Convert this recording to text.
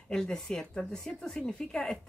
El desierto. El desierto significa estar